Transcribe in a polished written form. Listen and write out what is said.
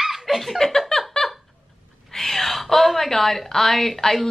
Oh my god, I